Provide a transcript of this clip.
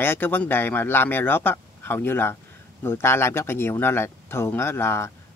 Cái vấn đề mà claim airdrop á, hầu như là người ta làm rất là nhiều, nên là thường á là.